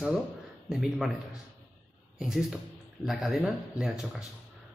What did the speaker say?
De mil maneras. E insisto, la cadena le ha hecho caso.